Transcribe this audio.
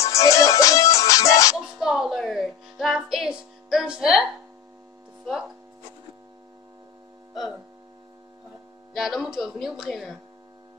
Hele of Black Ops Caller. Raaf is een... Huh? The fuck? Oh. Ja, dan moeten we overnieuw beginnen.